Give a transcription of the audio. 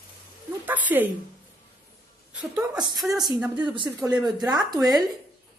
Não tá feio. Só tô fazendo assim, na medida do possível que eu lembro, eu hidrato ele.